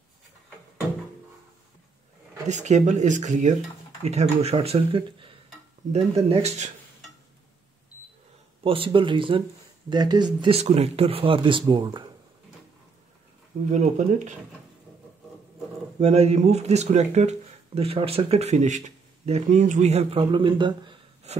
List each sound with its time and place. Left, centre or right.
2.4 s speech: right
8.6 s speech: right
13.7 s speech: right
16.0 s speech: right